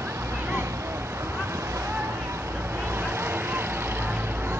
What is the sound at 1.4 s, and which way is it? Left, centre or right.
Vehicle, right.